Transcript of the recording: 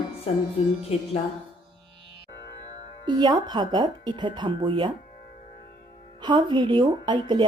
समजून घेतला. या भागात इथं थांबूया. हा व्हिडिओ ऐकल्या.